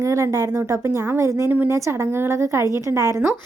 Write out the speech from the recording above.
ഉണ്ടായിരുന്നു കേട്ടോ. അപ്പോൾ ഞാൻ വരുന്നതിന് മുന്നേ ചടങ്ങുകളൊക്കെ കഴിഞ്ഞിട്ടുണ്ടായിരുന്നു.